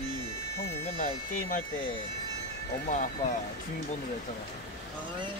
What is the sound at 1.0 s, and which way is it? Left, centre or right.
Speech, left.